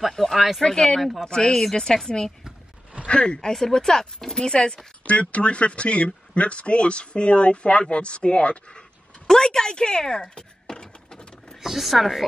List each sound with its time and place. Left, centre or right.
0.2 s a sound: centre
0.6 s speech: centre
3.1 s speech: left
3.5 s speech: centre
5.0 s speech: left
9.3 s a sound: centre
11.5 s speech: centre